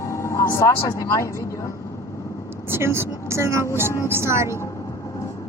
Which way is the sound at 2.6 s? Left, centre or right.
Right.